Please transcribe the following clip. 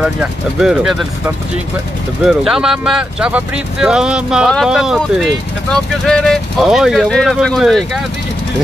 La mia. È vero. La mia del 75. È vero. Ciao mamma, ciao Fabrizio. Ciao mamma, buonanotte a tutti. È stato un piacere. O piacere, pure per me. Dei casi.